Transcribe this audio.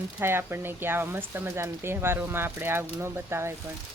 થાય આપણને કે આવા મસ્ત મજાના તહેવારોમાં આપણે આવું ન બતાવાય, પણ.